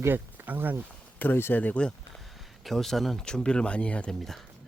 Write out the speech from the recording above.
이게 항상 들어 있어야 되고요. 겨울산은 준비를 많이 해야 됩니다.